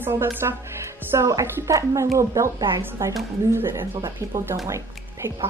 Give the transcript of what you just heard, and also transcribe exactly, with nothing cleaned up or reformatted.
All that stuff. So I keep that in my little belt bag so that I don't lose it and so that people don't like pickpocket.